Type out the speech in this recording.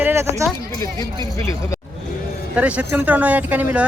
त्यांचा. तीन तीन पिले. तर शेतकरी मित्रांनो, या ठिकाणी मी.